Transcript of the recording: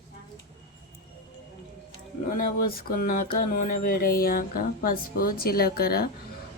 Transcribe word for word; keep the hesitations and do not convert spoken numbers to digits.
నూనె పోసుకున్నాక, నూనె వేడయ్యాక పసుపు, జీలకర్ర.